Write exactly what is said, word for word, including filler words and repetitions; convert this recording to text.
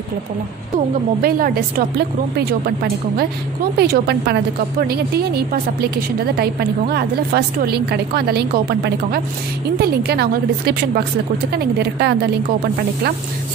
போகலாம். உங்கள் mobile or டெஸ்க்டாப்பில் Chrome page open பண்ணிக்கோங்க. Chrome page open பண்ணதுக்கப்புறம் நீங்கள் TN e pass அப்ளிகேஷன்றதை type பண்ணிக்கோங்க. அதில் ஃபஸ்ட் ஒரு லிங்க் கிடைக்கும், அந்த லிங்க் ஓப்பன் பண்ணிக்கோங்க. இந்த லிங்க்கை நான் உங்களுக்கு டிஸ்கிரிப்ஷன் பாக்ஸில் கொடுத்துருக்கேன். நீங்கள் டேரெக்டாக அந்த லிங்க் ஓப்பன் பண்ணிக்கலாம்.